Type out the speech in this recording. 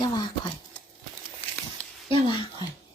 อย่าว่าข่อย อย่าว่าข่อย